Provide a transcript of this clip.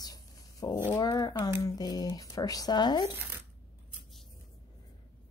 4 on the first side.